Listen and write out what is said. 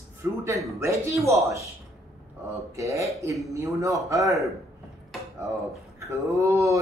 Fruit and veggie wash. Okay, immuno herb. Oh, cool.